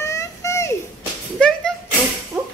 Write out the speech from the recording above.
Ay! Ito, ito. Oh.